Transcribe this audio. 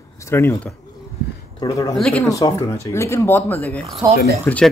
इस तरह नहीं होता, थोड़ा थोड़ा हल्का हल्का सॉफ्ट होना चाहिए। लेकिन बहुत मजे के, सॉफ्ट है। फिर चेक।